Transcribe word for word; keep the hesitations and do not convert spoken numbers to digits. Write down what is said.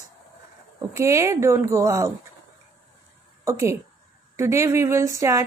Okay, don't go out. Okay, today we will start.